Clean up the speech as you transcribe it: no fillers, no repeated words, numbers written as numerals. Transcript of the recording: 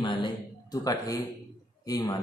हिमालय तू काठे हे हिमालय।